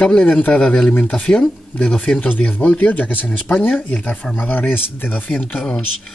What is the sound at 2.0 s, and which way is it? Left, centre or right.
Speech, left.